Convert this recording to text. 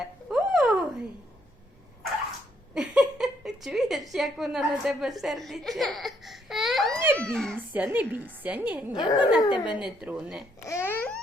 Ой. Чуєш, як вона на тебе сердиться? Не бійся, не бійся, ні, ні, вона тебе не троне.